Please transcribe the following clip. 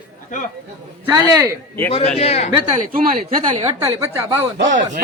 40, 42, 44, 46, 48, 50, 52, 54.